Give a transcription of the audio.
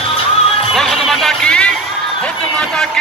बोल माता की, बुद्ध माता की।